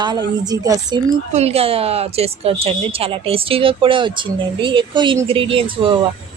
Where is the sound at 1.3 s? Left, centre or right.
Right.